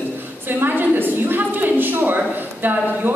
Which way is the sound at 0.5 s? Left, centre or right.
Right.